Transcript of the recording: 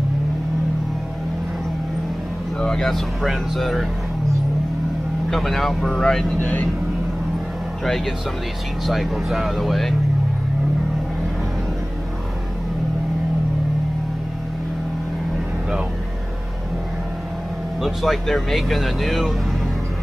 So I got some friends that are coming out for a ride today. Try to get some of these heat cycles out of the way. So, looks like they're making a new